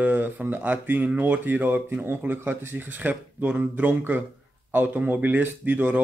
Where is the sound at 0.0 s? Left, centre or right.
Right.